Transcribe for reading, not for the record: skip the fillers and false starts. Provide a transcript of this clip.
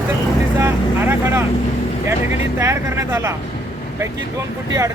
कोटीचा आराखडा या ठिकाणी तयार करण्यात आला. पैकी 2 कोटी.